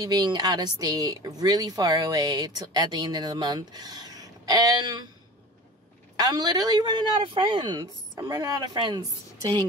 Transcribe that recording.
Leaving out of state, really far away at the end of the month. And I'm literally running out of friends. I'm running out of friends to hang